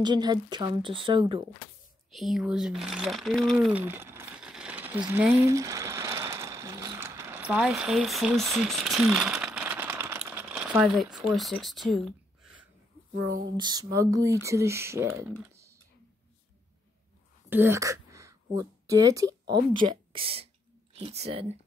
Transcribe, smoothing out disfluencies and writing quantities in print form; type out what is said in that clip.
Engine had come to Sodor. He was very rude. His name was 58462. 58462 rolled smugly to the shed. "Blech, what dirty objects," he said.